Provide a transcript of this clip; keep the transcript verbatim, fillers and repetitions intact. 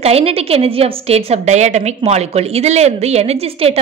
Kinetic energy of states of diatomic molecule. இதுல இருந்து energy state.